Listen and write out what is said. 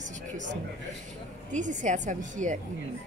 Sich küssen. Dieses Herz habe ich hier in